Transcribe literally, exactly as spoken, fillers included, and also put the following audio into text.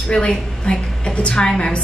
Really, like, at the time I was